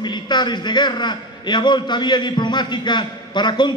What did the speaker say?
Militares de guerra e a volta á vía diplomática para.